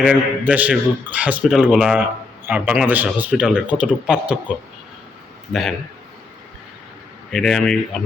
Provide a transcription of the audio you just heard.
দেশের হসপিটালগুলা আর বাংলাদেশের হসপিটালের কতটুকু পার্থক্য দেখেন, এটাই আমি।